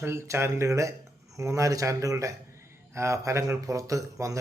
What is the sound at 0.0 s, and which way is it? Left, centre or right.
A man's voice, right.